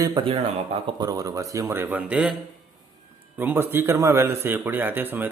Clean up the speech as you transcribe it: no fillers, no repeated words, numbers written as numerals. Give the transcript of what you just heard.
பதிவில் நம்ம பார்க்க போகிற ஒரு வசிய முறை வந்து ரொம்ப சீக்கிரமாக வேலை செய்யக்கூடிய, அதே சமயத்தில்.